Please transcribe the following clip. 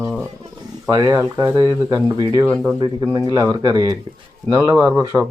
പഴയ ആൾക്കാർ ഇത് വീഡിയോ കണ്ടുകൊണ്ടിരിക്കുന്നെങ്കിൽ അവർക്കറിയായിരിക്കും. ഇന്നുള്ള ബാർബർ ഷോപ്പ്.